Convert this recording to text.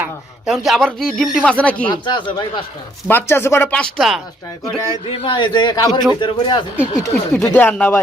এখন কি আবার ডিম টিম আছে নাকি? বাচ্চা আছে ভাই পাঁচটা। বাচ্চা আছে কয়টা? পাঁচটা। পাঁচটা। কয়টা ডিম এই যে কাপড়ের ভিতরে পড়ে আছে। একটু দেন না ভাই।